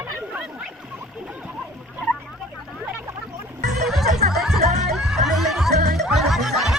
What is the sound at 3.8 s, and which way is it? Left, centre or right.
Music, centre.